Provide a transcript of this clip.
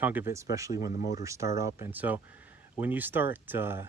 Chunk of it, especially when the motors start up. And so when you start